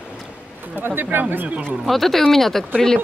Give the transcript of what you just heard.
А ты прям Вот это и у меня так прилипло.